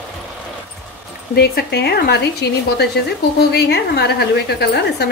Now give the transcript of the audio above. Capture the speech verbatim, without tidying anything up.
देख सकते हैं हमारी चीनी बहुत अच्छे से कुक हो गई है। हमारे हलवे का कलर इस समय।